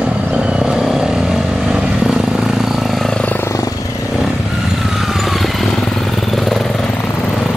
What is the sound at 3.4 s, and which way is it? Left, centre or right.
Vehicle, left.